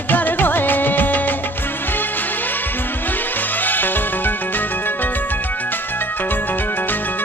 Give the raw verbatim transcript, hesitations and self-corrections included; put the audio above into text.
कर होए।